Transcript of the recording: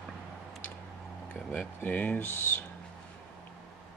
Okay, that is.